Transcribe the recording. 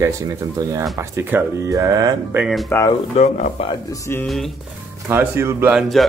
Guys, ini tentunya pasti kalian pengen tahu dong apa aja sih hasil belanja